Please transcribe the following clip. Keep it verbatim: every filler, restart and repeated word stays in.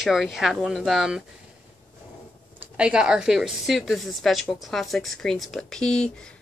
She already had one of them. I got our favorite soup. This is Vegetable Classics Green Split Pea.